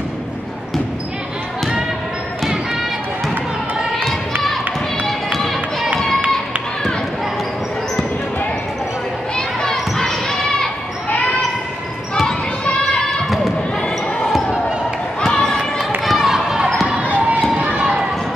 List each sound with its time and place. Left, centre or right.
5.0 s run: centre
9.6 s basketball bounce: centre
15.3 s a sound: centre
16.0 s run: centre
17.1 s run: right
17.7 s basketball bounce: centre